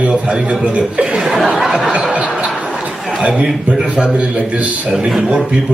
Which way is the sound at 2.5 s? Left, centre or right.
Centre.